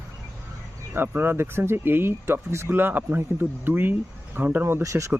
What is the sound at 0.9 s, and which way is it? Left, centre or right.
Speech, right.